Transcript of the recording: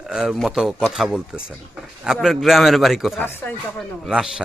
মতো কথা বলতেছেন। আপনার গ্রামের বাড়ি কোথায়? রাজশাহী। রাজশাহী।